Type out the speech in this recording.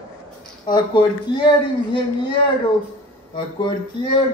A cualquier ingeniero, a cualquier